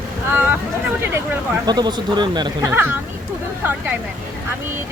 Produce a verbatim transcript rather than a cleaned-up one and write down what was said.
আহ, মোটামুটি রেগুলার করা হয়। কত বছর ধরে ম্যারাথনে আছেন? আমি খুবই শর্ট টাইমে আমি।